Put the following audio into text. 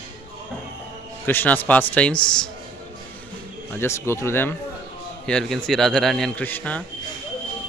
Krishna's pastimes. I'll just go through them. Here we can see Radharani and Krishna.